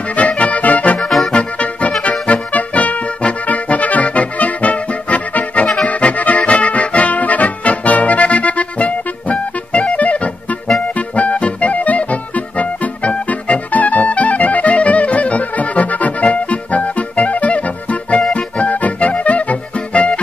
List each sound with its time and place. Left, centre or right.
0.1 s accordion: left
1.3 s music: left
2.0 s accordion: left
11.0 s music: left